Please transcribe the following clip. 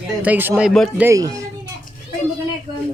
Thanks my birthday.